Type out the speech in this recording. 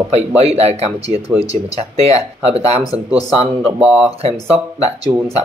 2023 ដែលកម្ពុជាធ្វើជាម្ចាស់ផ្ទះ។ ហើយបើតាមសន្ទស្សន៍របស់ខេមសុកដាក់ជូនសហ